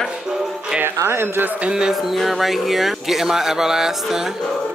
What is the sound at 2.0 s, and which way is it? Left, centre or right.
Speech, centre.